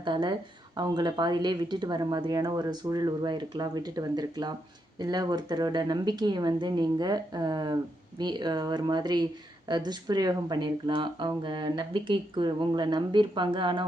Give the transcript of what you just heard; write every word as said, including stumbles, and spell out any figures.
அவங்கள பாதியிலே விட்டுட்டு வர மாதிரியான ஒரு சூழல் உருவாயிருக்கலாம், விட்டுட்டு வந்திருக்கலாம். இல்லை ஒருத்தரோட நம்பிக்கையை வந்து நீங்கள் ஒரு மாதிரி துஷ்பிரயோகம் பண்ணியிருக்கலாம். அவங்க நம்பிக்கைக்கு உங்களை நம்பியிருப்பாங்க, ஆனால்.